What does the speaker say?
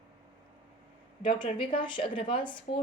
Doctor Vikas Agarwal.